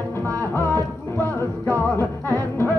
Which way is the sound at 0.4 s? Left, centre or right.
Left.